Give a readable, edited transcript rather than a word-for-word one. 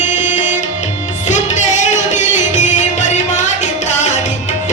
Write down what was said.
ಸುತ್ತೇಳು ನಿಲಿಗಿ ಮರಿ ಮಾಡಿ ತಾಗಿ.